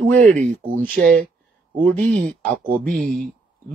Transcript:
Wèrè kò ń ṣe orí àkọ́bí.